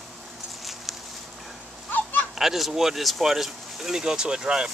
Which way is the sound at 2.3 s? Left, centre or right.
Centre.